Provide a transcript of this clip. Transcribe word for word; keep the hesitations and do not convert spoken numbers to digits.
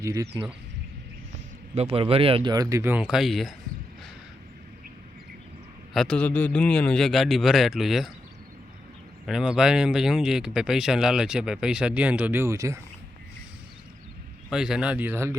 રીતનો બપોર ભરી આવજો, અડધી ભેહું ખાઈ છે. હતું તો દુનિયાનું છે, ગાડી ભરે એટલું છે. અને એમાં ભાઈને એમ પછી શું છે કે ભાઈ પૈસાની લાલચ છે, ભાઈ પૈસા દે ને તો દેવું છે, પૈસા ના દે તો હલકે.